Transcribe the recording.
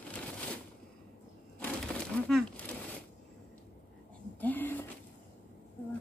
And then,